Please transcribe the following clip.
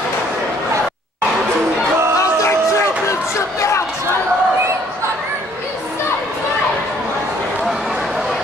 How's that championship now, Trent?